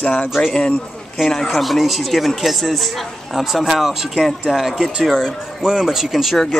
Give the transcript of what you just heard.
Great in canine company. She's giving kisses. Somehow she can't get to her wound, but she can sure get.